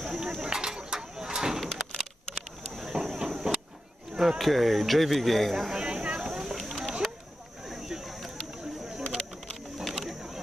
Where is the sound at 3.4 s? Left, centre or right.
Right.